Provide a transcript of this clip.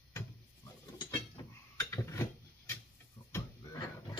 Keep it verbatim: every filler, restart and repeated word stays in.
Like that. Something like that.